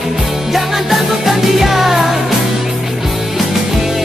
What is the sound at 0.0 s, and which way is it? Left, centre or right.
Music, centre.